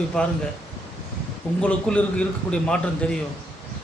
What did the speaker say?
பாருங்கள், உங்களுக்குள் இருக்கக்கூடிய மாற்றம் தெரியும்.